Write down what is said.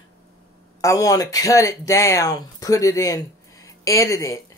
I want to cut it down, put it in, edit it.